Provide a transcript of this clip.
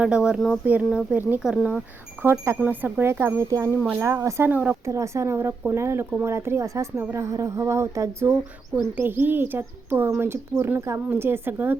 डवरणं, पेरणं, पेरणी करणं, खत टाकणं, सगळे काम येते. आणि मला असा नवरा, तर असा नवरा कोणाला नको. मला तरी असाच नवरा हवा होता जो कोणत्याही याच्यात म्हणजे पूर्ण काम म्हणजे सगळं.